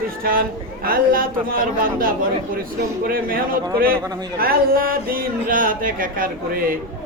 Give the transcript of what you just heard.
প্রতিষ্ঠান আল্লাহ তোমার বান্দা বড় পরিশ্রম করে মেহনত করে আল্লাহ দিন রাত একাকার করে।